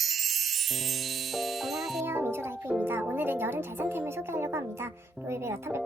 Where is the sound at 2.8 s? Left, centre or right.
Right.